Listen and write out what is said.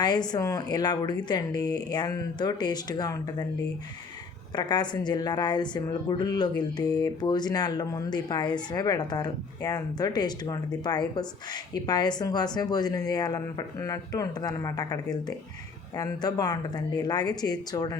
పాయసం ఇలా ఉడికితే అండి ఎంతో టేస్ట్గా ఉంటుందండి. ప్రకాశం జిల్లా రాయలసీమలో గుడుల్లోకి వెళ్తే భోజనాల్లో ముందు ఈ పాయసమే పెడతారు. ఎంతో టేస్ట్గా ఉంటుంది. ఈ పాయసం కోసమే భోజనం చేయాలన్నట్టు ఉంటుంది అన్నమాట. అక్కడికి వెళ్తే ఎంతో బాగుంటుందండి. ఇలాగే చేసి చూడండి.